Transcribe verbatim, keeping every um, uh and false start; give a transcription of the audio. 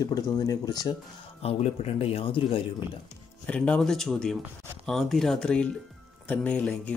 തൃപ്തിപ്പെടുത്തുന്നതിനെക്കുറിച്ച് ആകുലപ്പെടേണ്ട യാതൊരു കാര്യവുമില്ല. രണ്ടാമത്തെ ചോദ്യം, ആദ്യ രാത്രിയിൽ തന്നെ ലൈംഗിക